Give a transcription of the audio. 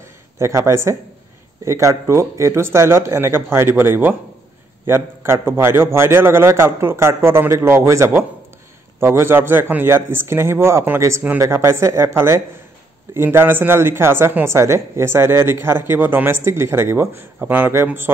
দেখা পাইছে। এই কাৰ্ডটো এইটো ষ্টাইলত এনেকৈ ভৰাই দিব লাগিব। ইয়াত কাৰ্ডটো ভৰাই দিব। ভৰাই দিয়াৰ লগে লগে কাৰ্ডটো অট'মেটিক লক হৈ যাব। লক হৈ যোৱাৰ পিছত এখন ইয়াত স্ক্ৰীণ আহিব। আপোনালোকে স্ক্ৰীণখন দেখা পাইছে। এফালে ইণ্টাৰনেশ্যনেল লিখা আছে সোঁ চাইডে, এই চাইডে লিখা থাকিব ডমেষ্টিক লিখা থাকিব। আপোনালোকে।